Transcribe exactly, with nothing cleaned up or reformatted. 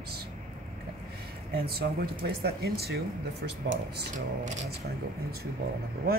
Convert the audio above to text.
Okay. And so I'm going to place that into the first bottle. So that's gonna go into bottle number one.